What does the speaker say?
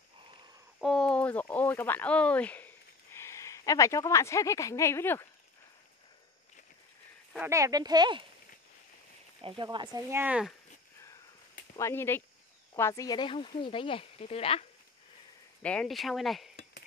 Ôi dồi ôi các bạn ơi. Em phải cho các bạn xem cái cảnh này mới được. Nó đẹp đến thế. Em cho các bạn xem nha. Các bạn nhìn thấy quả gì ở đây không? Không nhìn thấy nhỉ? Từ từ đã. Để em đi sang bên này.